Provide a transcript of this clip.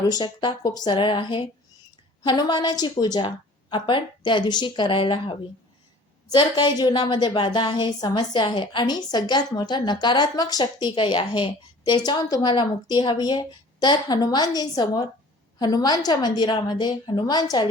शकता, खूप सरळ आहे. हनुमानाची पूजा आपण त्या दिवशी करायला हवी. जर काही जीवनामध्ये बाधा आहे, समस्या आहे आणि सगळ्यात मोठं नकारात्मक शक्ती काही आहे, त्याच्याहून तुम्हाला मुक्ती हवी आहे, तर हनुमानजींसमोर हनुमानच्या मंदिरामध्ये हनुमान.